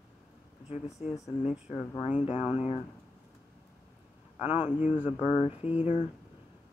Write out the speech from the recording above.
But you can see it's a mixture of grain down there. I don't use a bird feeder.